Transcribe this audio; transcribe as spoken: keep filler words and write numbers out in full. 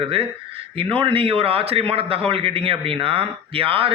இன்னொன்று, நீங்கள் ஒரு ஆச்சரியமான தகவல் கேட்டீங்க அப்படின்னா, யார்?